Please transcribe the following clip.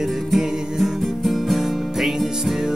Again. The pain is still.